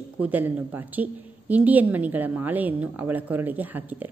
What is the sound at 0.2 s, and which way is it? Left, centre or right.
A woman's voice, centre.